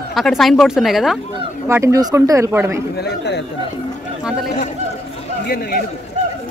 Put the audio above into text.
అక్కడ sign boards ఉన్నాయి కదా, వాటిని చూసుకుంటూ వెళ్ళిపోవడమే. ఇండియన్ ఏనుగు.